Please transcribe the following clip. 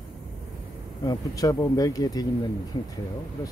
붙잡아 매게 돼 있는 형태예요. 그래서.